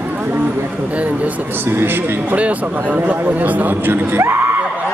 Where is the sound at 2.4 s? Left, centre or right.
Right.